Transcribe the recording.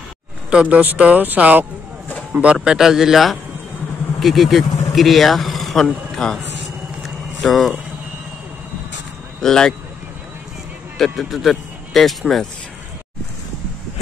তো দোস্ত, চাওক বৰপেটা জিলা কি কি ক্ৰীড়া সন্থা। তো like test match.